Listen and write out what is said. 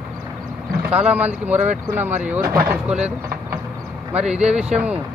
చాలామందికి మొరపెట్టుకున్నా మరి ఎవరు పట్టించుకోలేదు. మరి ఇదే విషయము.